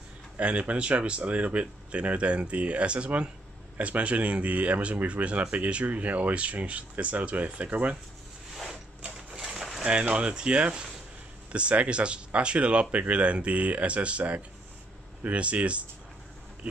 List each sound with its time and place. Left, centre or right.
0.4 s speech: right
9.3 s a sound: centre
9.8 s speech: right